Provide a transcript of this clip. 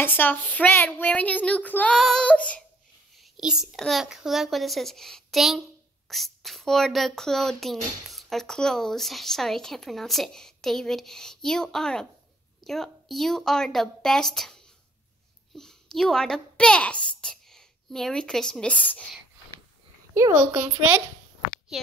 I saw Fred wearing his new clothes. Look what it says. Thanks for the clothing or clothes. Sorry, I can't pronounce it. David, you are the best. You are the best. Merry Christmas. You're welcome, Fred.